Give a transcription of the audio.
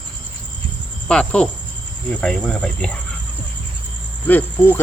ปาดโท คือไผมือไผติ เลขปู